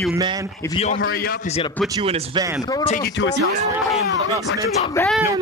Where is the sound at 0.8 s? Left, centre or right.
Left.